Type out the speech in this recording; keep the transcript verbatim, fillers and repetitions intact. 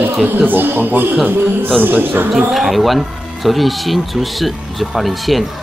界各国观光客都能够走进台湾，走进新竹市以及花莲县。